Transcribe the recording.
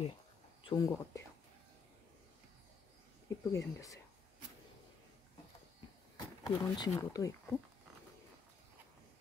좋은 것 같아요. 이쁘게 생겼어요. 이런 친구도 있고.